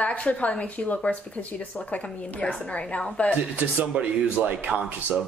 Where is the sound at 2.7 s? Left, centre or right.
Left.